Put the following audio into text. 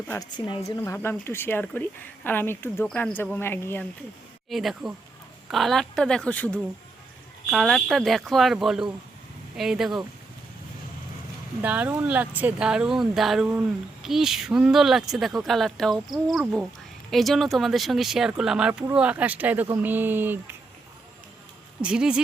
পারছি না, এই জন্য ভাবলাম একটু শেয়ার করি। আর আমি একটু দোকান যাব ম্যাগি আনতে। এই দেখো কালারটা দেখো, শুধু কালারটা দেখো আর বলো। এই দেখো দারুণ লাগছে, দারুণ দারুণ, কি সুন্দর লাগছে দেখো কালারটা, অপূর্ব। এই জন্য তোমাদের সঙ্গে শেয়ার করলাম। আর পুরো আকাশটায় দেখো মেঘ, ঝিরিঝিরি।